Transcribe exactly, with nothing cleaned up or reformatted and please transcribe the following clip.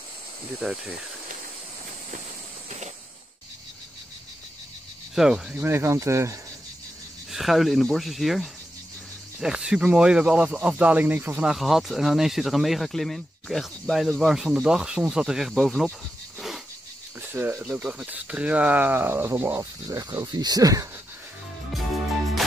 Dit uitzicht. Zo, ik ben even aan het uh, schuilen in de bosjes hier. Het is echt super mooi. We hebben alle afdalingen denk ik van vandaag gehad. En dan ineens zit er een mega klim in. Echt bijna het warmst van de dag. Zon staat er recht bovenop. Dus uh, het loopt echt met stralen van me af. Het is echt gewoon vies.